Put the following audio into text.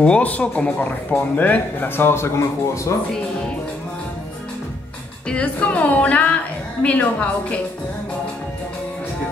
Jugoso como corresponde, el asado se come jugoso. Sí. Eso es como una milhoja, ok.